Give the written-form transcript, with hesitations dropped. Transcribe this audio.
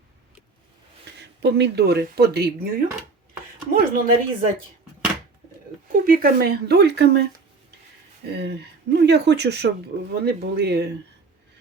Помідори подрібнюю. Можна нарізати кубиками, дольками. Ну, я хочу, щоб вони були.